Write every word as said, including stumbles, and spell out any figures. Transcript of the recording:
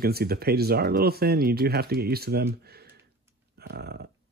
You can see the pages are a little thin. You do have to get used to them. Uh,